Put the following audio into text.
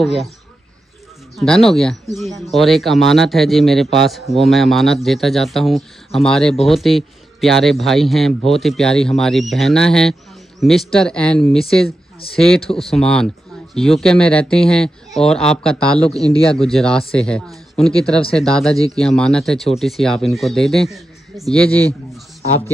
हो गया, डन हो गया। और एक अमानत है जी मेरे पास, वो मैं अमानत देता जाता हूँ। हमारे बहुत ही प्यारे भाई हैं, बहुत ही प्यारी हमारी बहना हैं, मिस्टर एंड मिसेज सेठ उस्मान, यूके में रहती हैं और आपका ताल्लुक इंडिया गुजरात से है। उनकी तरफ से दादाजी की अमानत है छोटी सी, आप इनको दे दें। ये जी आपकी।